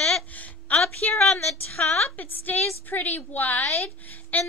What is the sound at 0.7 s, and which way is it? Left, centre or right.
Speech, left.